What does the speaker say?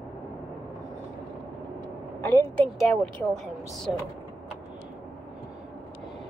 I didn't think that would kill him, so.